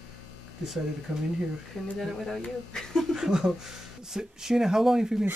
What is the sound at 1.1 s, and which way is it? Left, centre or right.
Speech, centre.